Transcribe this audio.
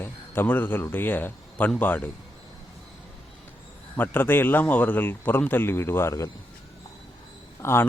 தமிழர்களுடைய பண்பாடு. மற்றதையெல்லாம் அவர்கள் புறம் தள்ளி விடுவார்கள். ஆனால்.